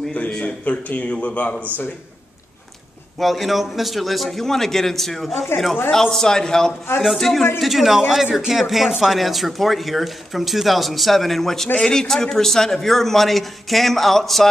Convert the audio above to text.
The 13 who live out of the city? Well, you know, Mr. Liz, if you want to get into, you know, outside help, you know, did you know I have your campaign finance report here from 2007 in which 82% of your money came outside.